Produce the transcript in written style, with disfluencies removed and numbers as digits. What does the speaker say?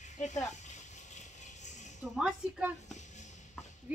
Это Томасика.